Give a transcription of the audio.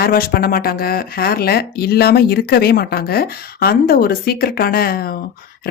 Wash பண்ண மாட்டாங்க, ஹேரில் இல்லாமல் இருக்கவே மாட்டாங்க. அந்த ஒரு சீக்ரெட்டான.